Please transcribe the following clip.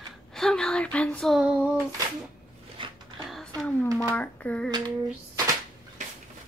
Some colored pencils, some markers.